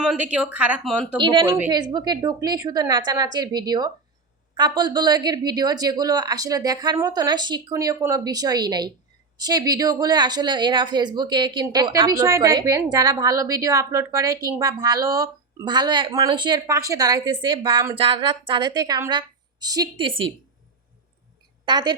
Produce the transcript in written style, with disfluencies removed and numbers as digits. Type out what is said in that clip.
সম্বন্ধে কেউ খারাপ মন্তব্য ইদানিং করবে। ফেসবুকে ঢুকলেই শুধু নাচানাচির ভিডিও, কাপল ব্লগের ভিডিও, যেগুলো আসলে দেখার মতো না, শিক্ষণীয় কোনো বিষয়ই নাই, সেই ভিডিওগুলো আসলে এরা ফেসবুকে কিন্তু একটা বিষয় দেখবেন, যারা ভালো ভিডিও আপলোড করে কিংবা ভালো ভালো মানুষের পাশে দাঁড়াইতেছে বা যাদের থেকে আমরা শিখতেছি তাদের।